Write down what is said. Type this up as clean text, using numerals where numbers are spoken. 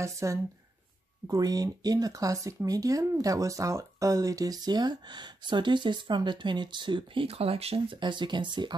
Green in the classic medium that was out early this year. So this is from the 22P collections. As you can see,